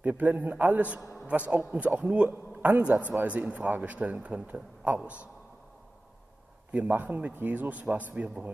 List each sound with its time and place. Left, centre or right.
0.0 s a man's voice: right
6.7 s a man's voice: right